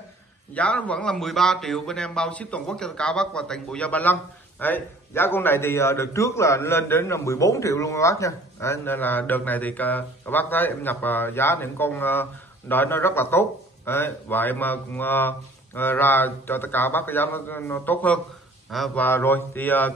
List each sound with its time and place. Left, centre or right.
0.6 s a man's voice: centre